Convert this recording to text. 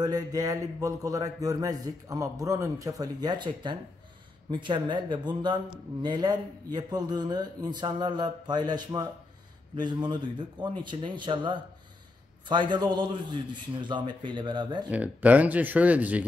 Böyle değerli bir balık olarak görmezdik ama buranın kefali gerçekten mükemmel ve bundan neler yapıldığını insanlarla paylaşma lüzumunu duyduk. Onun için de inşallah faydalı oluruz diye düşünüyoruz Ahmet Bey ile beraber. Evet, bence şöyle diyecek.